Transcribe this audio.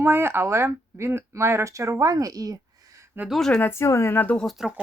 Думає, але він має розчарування і не дуже націлений на довгострокову.